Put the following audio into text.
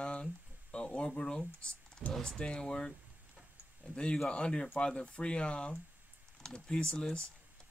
Orbital, Steamwork. And then you got under here Father Freon, the Peaceless.